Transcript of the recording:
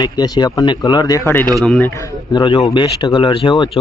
81 આપણને કલર દેખાડી દઉં તમને મિત્રો. જો, બેસ્ટ કલર છે હો.